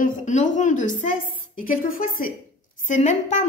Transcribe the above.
n'auront de cesse, et quelquefois c'est même pas